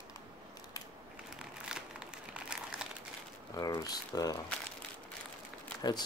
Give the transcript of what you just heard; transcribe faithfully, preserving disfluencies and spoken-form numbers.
There's the head.